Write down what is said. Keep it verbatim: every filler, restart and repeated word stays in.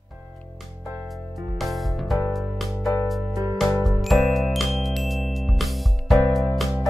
(no speech)